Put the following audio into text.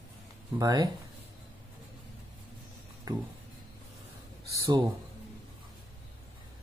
By 2. So